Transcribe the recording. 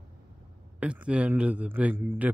At the end of the Big Dipper.